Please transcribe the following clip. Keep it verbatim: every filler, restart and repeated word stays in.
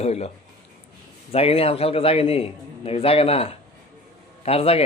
হইল। জাগেনি, হালকা হালকা জাগেনি নাকি জাগে না? কার জাগে?